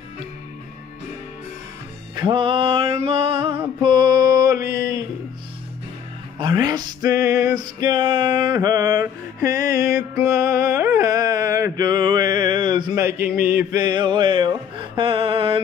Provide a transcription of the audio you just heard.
Karma police, arrest this girl, her Hitler hairdo is making me feel ill. And